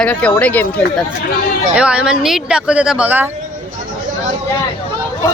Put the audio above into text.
बघा केवढे गेम खेळतात. हे बघा, मला नीट दाखवते आता बघा.